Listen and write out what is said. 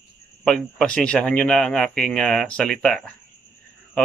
Pagpasensyahan nyo na ang aking salita.